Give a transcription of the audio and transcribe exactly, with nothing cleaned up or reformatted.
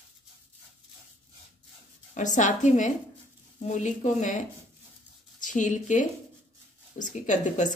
और साथ ही में मूली को मैं छील के उसकी कद्दूकस।